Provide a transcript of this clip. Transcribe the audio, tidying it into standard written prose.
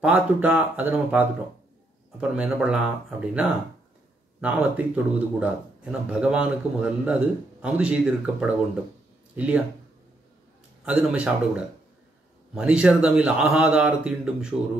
பார்த்துட்டா அதை நம்ம பார்த்துட்டோம். அப்புறம் நம்ம என்ன பண்ணலாம் அப்படின்னா, நாமத்தை தொடுவது கூடாது. ஏன்னா பகவானுக்கு முதல்ல அது அமுது செய்திருக்கப்பட வேண்டும் இல்லையா? அது நம்ம சாப்பிடக்கூடாது. மனுஷர் தமிழ் ஆகாதார் தீண்டும் சோறு.